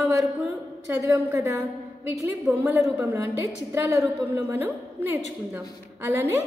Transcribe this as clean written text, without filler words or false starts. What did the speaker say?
వరకు చదివాం కదా, వీటిని బొమ్మల రూపంలో అంటే చిత్రాల రూపంలో మనం నేర్చుకుందాం. అలానే.